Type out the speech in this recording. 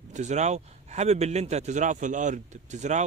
بتزرعه، حابب اللي انت تزرعه في الأرض بتزرعه.